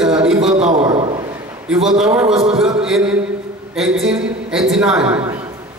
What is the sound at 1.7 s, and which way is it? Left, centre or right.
Speech, centre.